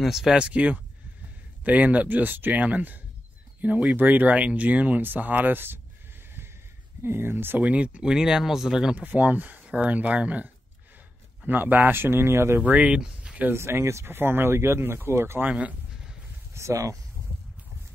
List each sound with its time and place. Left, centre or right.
0.0 s speech: centre; by 5.8 s right
7.0 s speech: right
7.6 s speech: centre
8.9 s speech: right
12.6 s speech: right
13.5 s speech: right
15.4 s speech: right
16.5 s speech: right